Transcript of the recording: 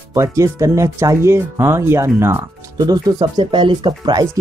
Purchase करना चाहिए, हाँ या ना। तो दोस्तों सबसे पहले इसका प्राइस की